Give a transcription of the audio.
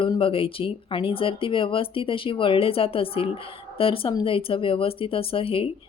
बघायची आणि जर ती व्यवस्थित अशी वळले जात असेल तर समजायचं व्यवस्थित असं हे.